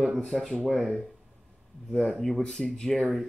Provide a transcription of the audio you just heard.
It in such a way that you would see Jerry.